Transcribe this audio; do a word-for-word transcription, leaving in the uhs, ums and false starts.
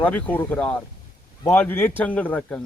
ரவி கூறுகிறார், வாழ்வின் ஏற்றங்கள் இறக்கங்கள்.